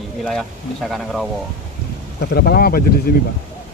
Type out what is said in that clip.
Wilayah Desa Karangrowo. Sudah berapa lama banjir di sini, Pak?